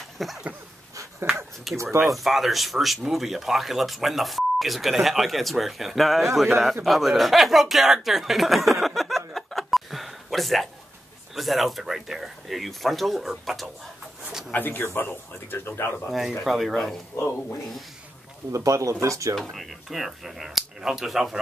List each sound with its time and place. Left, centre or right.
0.2 s speech: centre
1.8 s speech: right
2.0 s speech: centre
14.5 s speech: left
16.1 s speech: centre
18.5 s speech: right
19.5 s speech: centre